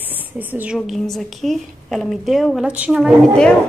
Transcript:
Esses joguinhos aqui, ela me deu, ela tinha lá e me deu.